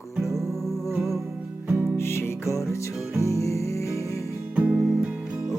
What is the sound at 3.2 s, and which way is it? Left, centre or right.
Music, left.